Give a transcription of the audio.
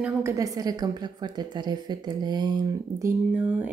Spuneam încă de aseară că îmi plac foarte tare fetele din